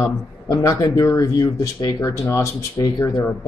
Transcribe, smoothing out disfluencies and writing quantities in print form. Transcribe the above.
I'm not going to do a review of the speaker. It's an awesome speaker. There are a